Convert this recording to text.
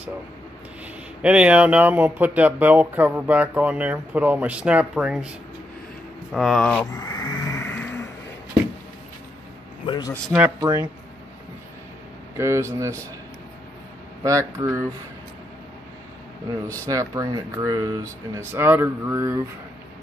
So anyhow, now I'm gonna put that bell cover back on there, put all my snap rings. There's a snap ring, goes in this back groove, and there's a snap ring that grows in this outer groove.